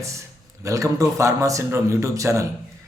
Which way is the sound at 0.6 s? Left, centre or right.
Right.